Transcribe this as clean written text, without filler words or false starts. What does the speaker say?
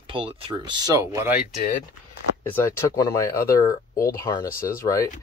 Pull it through. So what I did is I took one of my other old harnesses, right?